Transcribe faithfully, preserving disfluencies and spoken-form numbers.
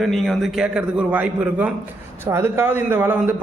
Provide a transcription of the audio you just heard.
நீங்கள் வந்து கேட்கறதுக்கு ஒரு வாய்ப்பு இருக்கும். ஸோ அதுக்காவது இந்த வலை வந்து.